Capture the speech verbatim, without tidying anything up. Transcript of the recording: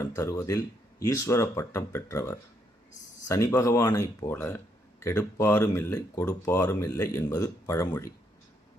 தருவதில் ஈஸ்வர பட்டம் பெற்றவர். சனி பகவானைப் போல கெடுப்பாருமில்லை கொடுப்பாருமில்லை என்பது பழமொழி.